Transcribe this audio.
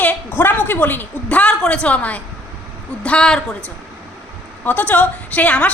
ঘোড়ামুখী বলিনি, উদ্ধার করেছো আমায়, উদ্ধার করেছো। অথচ সেই আমার।